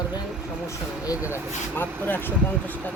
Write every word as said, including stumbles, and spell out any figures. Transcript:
পারবেন, সমস্যা নেই। এই যে দেখেন, মাত্র একশো পঞ্চাশ টাকা।